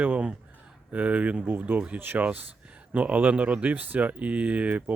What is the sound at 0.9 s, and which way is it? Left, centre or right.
Speech, right.